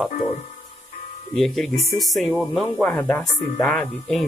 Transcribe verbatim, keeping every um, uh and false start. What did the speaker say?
E aqui ele diz: se o Senhor não guardar a cidade, em